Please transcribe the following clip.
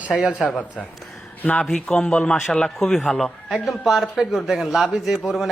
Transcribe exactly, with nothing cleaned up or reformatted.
সাইয়াল সার বাচ্চা। নাভি কম্বল মাশাল্লাহ খুবই ভালো। একদম পারফেক্ট গরু। দেখেন লাভি যে পরিমাণে।